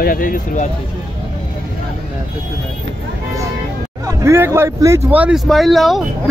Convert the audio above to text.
2023 की शुरुआत हुई थी। विवेक भाई please one smile लाओ।